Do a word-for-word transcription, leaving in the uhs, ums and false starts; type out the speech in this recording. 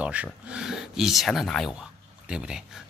小时，以前的哪有啊？对不对？